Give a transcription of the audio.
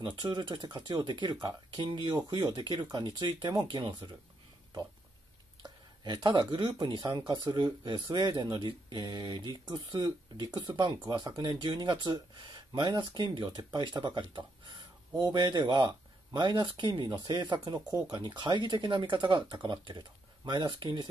のツールとして活用できるか、金利を付与できるかについても議論すると。ただ、グループに参加するスウェーデンのリクスバンクは昨年12月、マイナス金利を撤廃したばかりと。欧米では、マイナス金利の政策の効果に懐疑的な見方が高まっていると。マイナス金利。